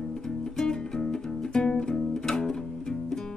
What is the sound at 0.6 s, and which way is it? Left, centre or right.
Music, centre.